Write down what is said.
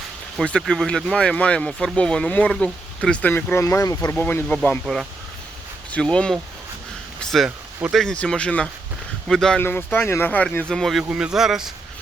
Ось такий вигляд має. Маємо фарбовану морду 300 мікрон, маємо фарбовані два бампера. В цілому все. По техніці машина в ідеальному стані, на гарній зимовій гумі зараз.